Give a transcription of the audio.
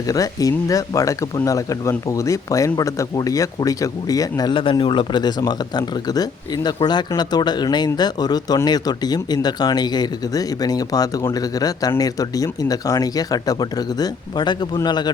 இருக்கிற இந்த வடக்கு புன்னாலைக்கட்டுவன் பகுதி பயன்படுத்தக்கூடிய குடிக்கக்கூடிய நல்ல தண்ணி உள்ள பிரதேசமாகத்தான் இருக்குது. இந்த குழாய் கிணத்தோட இணைந்த ஒரு தண்ணீர் தொட்டியும் இந்த காணிகை இருக்குது. இப்போ நீங்கள் பார்த்து கொண்டிருக்கிற தண்ணீர் தொட்டியும் இந்த காணிக்கை கட்டப்பட்டிருக்குது. வடக்கு புன்னால.